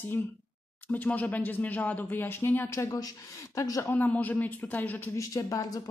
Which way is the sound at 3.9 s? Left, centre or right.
Left.